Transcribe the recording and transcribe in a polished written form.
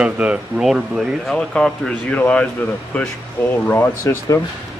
Of the rotor blade. The helicopter is utilized with a push-pull rod system.